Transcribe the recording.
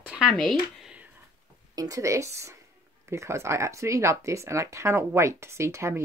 Tammy into this because I absolutely love this and I cannot wait to see Tammy.